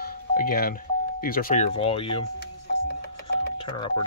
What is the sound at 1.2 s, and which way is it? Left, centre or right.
Speech, left.